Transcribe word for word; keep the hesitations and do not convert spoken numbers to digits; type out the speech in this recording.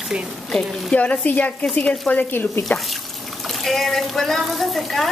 Sí. Okay. Y ahora sí, ya, ¿qué sigue después de aquí, Lupita? Eh, después la vamos a secar.